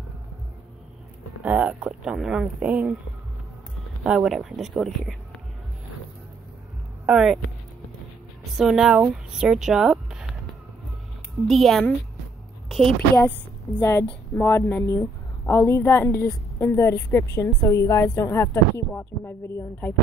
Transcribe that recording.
Clicked on the wrong thing. Whatever, just go to here. Alright, so now search up DM KPSZ mod menu. I'll leave that in the description so you guys don't have to keep watching my video and type.